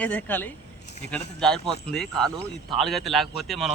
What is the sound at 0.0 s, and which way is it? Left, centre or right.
Speech, centre.